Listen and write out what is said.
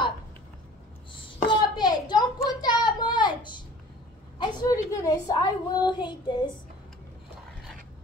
Stop it! Don't put that much! I swear to goodness, I will hate this.